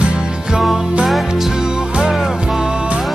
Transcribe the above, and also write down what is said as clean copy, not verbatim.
Gone back to her.